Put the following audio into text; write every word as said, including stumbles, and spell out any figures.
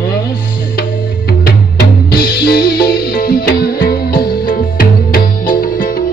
Mungkin kita bersama.